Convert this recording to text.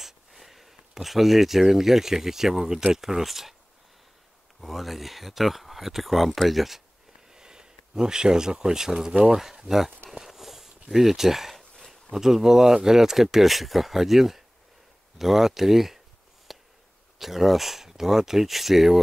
Посмотрите, венгерки, какие могут дать просто. Вот они. Это к вам пойдет. Ну все, закончил разговор. Да. Видите, вот тут была грядка персиков. 1, 2, 3. Раз, два, три, четыре. Вот.